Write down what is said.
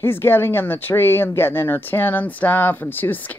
He's getting in the tree and getting in her tin and stuff, and she was scared.